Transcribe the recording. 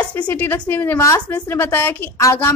SP city Lakshmi Niwas Mishra ने बताया कि आगामी।